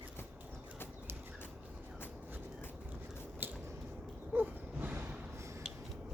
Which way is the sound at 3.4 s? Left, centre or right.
Right.